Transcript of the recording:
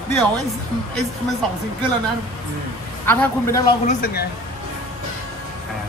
เดี๋ยวไอ้มันสองซิงเกิลแล้วนะ อ่ะถ้าคุณเป็นนักร้องคุณรู้สึกไง